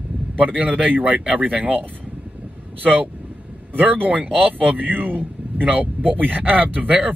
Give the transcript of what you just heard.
But at the end of the day, you write everything off. So they're going off of you, what we have to verify.